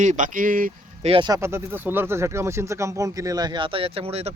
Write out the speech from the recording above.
बाकी हे अशा पद्धतीचं सोलरचं झटका मशीनचं कंपाऊंड केलेलं आहे. आता याच्यामुळे इथं.